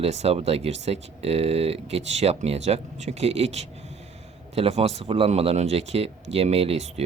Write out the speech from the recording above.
Hesabı da girsek geçiş yapmayacak. Çünkü ilk telefon sıfırlanmadan önceki Gmail'i istiyor.